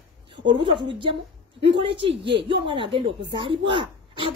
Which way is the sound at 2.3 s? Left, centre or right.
Centre.